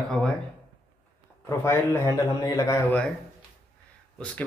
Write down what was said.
रखा हुआ है। प्रोफाइल हैंडल हमने ये लगाया हुआ है। उसके।